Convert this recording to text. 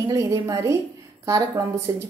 நீங்களும் இதே மாதிரி காரக்குழம்பு செஞ்சு.